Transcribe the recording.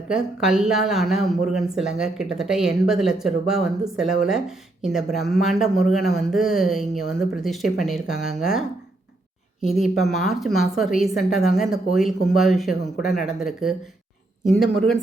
கல்லால் ஆன முருகன் சிலைங்க. கிட்டத்தட்ட 80 லட்சம் ரூபாய் வந்து செலவில் இந்த பிரம்மாண்ட முருகனை வந்து இங்கே வந்து பிரதிஷ்டை பண்ணியிருக்காங்கங்க. இது இப்போ மார்ச் மாதம் ரீசெண்டாக தாங்க இந்த கோயில் கும்பாபிஷேகம் கூட நடந்திருக்கு. இந்த முருகன்.